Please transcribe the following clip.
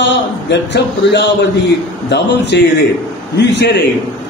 தட்ச பிரஜாபதி தவம் செய்து ஈஸ்வரை.